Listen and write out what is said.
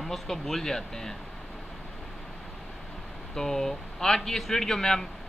हम उसको भूल जाते हैं। तो आज की इस वीडियो में हम